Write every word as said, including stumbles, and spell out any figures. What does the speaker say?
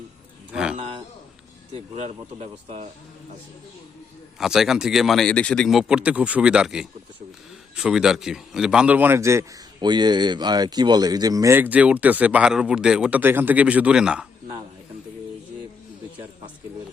ঝর্ণাতে ঘোরার মতো ব্যবস্থা আছে। আচ্ছা, এখান থেকে মানে এদিক সেদিক মুভ করতে খুব সুবিধা আর কি। করতে সুবিধা। সুবিধা আর কি। ওই যে বান্দরবনের যে ওই এ, আহ, কি বলে, ওই যে মেঘ যে উঠতেছে পাহাড়ের উপর দিয়ে, ওটা তো এখান থেকে বেশি দূরে না। না না, এখান থেকে ওই যে দুই চার পাঁচ কিলো।